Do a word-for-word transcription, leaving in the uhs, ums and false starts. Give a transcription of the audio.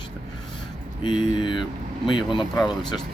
І ми його направили все ж таки.